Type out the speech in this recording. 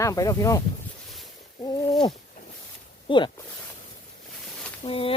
น้ำไปแล้วพี่น้อง โอ้ พูดอ่ะ แม่